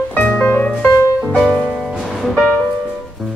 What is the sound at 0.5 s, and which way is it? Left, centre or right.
Music, left.